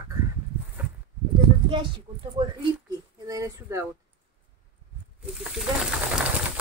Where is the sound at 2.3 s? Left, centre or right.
Centre.